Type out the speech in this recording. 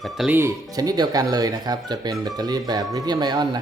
แบตเตอรี่ชนิดเดียวกันเลยนะครับ จะเป็นแบตเตอรี่แบบลิเธียมไอออนนะ